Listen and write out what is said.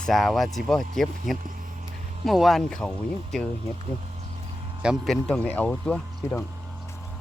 สาว่าสิบ่เจ็บเห็ด เมื่อวานเขายังเจอเห็ดอยู่ จำเป็นต้องได้เอาตัวพี่น้อง